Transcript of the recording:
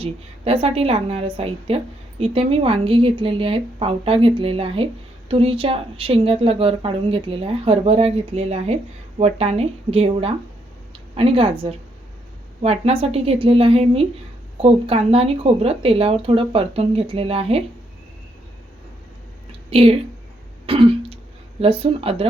त्यासाठी लागणारं साहित्य, इथे मी वांगी घेतलेली आहेत, पावटा घेतलेला आहे, तुरीच्या शेंगातला गर काढून घेतलेला आहे, हरभरा घेतलेला आहे, वटाणे, घेवडा आणि गाजर. वाटणासाठी घेतलेलं आहे मी कांदा आणि खोबरं तेलावर थोडं परतून घेतलेलं आहे, तीळ, लसूण, अद्रक.